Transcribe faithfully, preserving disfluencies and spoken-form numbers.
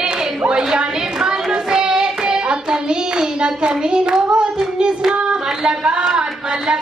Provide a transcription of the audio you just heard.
Wayyaaneen maal nu seete? Akkamiin akkamiin WBO tinnisnaa? Mallaqaan.